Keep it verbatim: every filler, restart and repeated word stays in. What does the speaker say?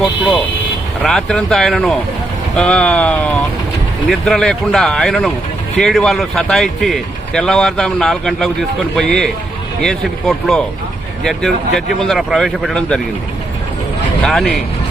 కోర్టులో రాత్రంతా ఆయనను ఆ, నిద్ర లేకుండా ఆయనను సిఐడి వాళ్ళు సతాయించి తెల్లవారుజాము నాలుగు గంటలకు తీసుకొని పోయి ఏసీబీ కోర్టులో జడ్జి జడ్జి ముందర ప్రవేశపెట్టడం జరిగింది. కానీ.